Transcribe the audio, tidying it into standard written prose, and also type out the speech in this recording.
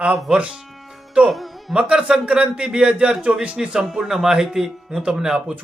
આ વર્ષ. તો મકર સંક્રાંતિ 2024ની સંપૂર્ણ માહિતી હું તમને આપું છું.